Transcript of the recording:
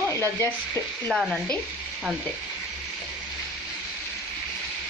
ఇలా జస్ట్ ఇలా అనండి, అంతే.